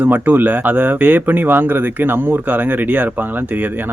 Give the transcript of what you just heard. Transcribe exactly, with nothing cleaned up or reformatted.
அது மட்டும் இல்லை, அதை பே பண்ணி வாங்குறதுக்கு நம்ம ஊர்க்காரங்க ரெடியாக இருப்பாங்களான்னு தெரியாது. ஏன்னா.